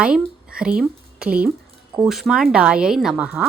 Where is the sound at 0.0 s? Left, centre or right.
Centre.